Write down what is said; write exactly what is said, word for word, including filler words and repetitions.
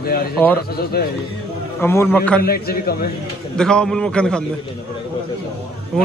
और अमूल मक्खन से भी कम है। दिखाओ अमूल मक्खन दिखा दे।